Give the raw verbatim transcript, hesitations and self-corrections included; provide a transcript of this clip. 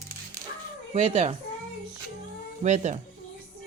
Weather, weather.